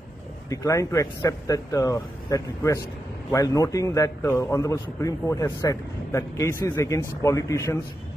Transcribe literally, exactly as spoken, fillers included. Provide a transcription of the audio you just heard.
Declined to accept that uh, that request while noting that the Honorable Supreme Court has said that cases against politicians.